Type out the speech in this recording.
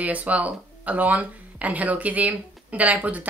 As well, alone, and Hello Kitty. Then I put the